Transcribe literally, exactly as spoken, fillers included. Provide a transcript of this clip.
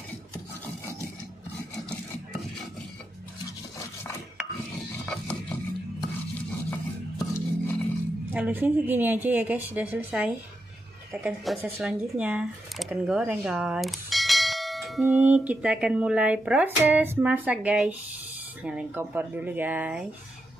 Halusnya segini aja ya guys, sudah selesai. Kita akan proses selanjutnya. Kita akan goreng guys. Nih kita akan mulai proses masak guys. Nyalain kompor dulu guys.